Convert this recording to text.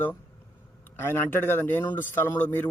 ఆయన అంటాడు కదా, నేనుండు స్థలంలో మీరు.